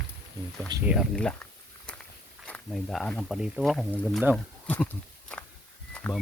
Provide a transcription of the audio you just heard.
Ito ang CR nila. May daanan pa dito oh. Ang ganda oh.